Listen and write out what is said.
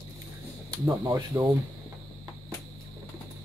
Not nice at all.